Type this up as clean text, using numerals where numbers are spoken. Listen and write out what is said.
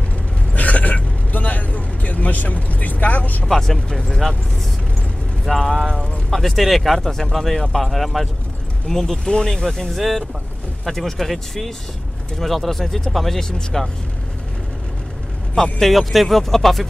Dona, o quê? Mas sempre curtiste carros? Opá, sempre, já, pá, desde que tirei a carta, sempre andei, opá, era mais o mundo do tuning, por assim dizer, pá, já tive uns carritos fixes, fiz umas alterações, pá, mas enchi-me dos carros. Pá, optei, opá, fui.